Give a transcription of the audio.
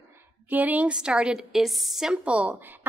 Getting started is simple.